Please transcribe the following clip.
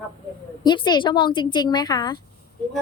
24 ชั่วโมงจริงๆ ไหมคะ?